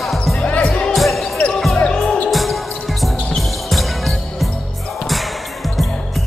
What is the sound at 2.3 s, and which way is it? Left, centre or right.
Music, centre.